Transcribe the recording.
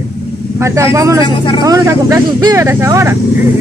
Ahorita vámonos a comprar sus víveres ahora.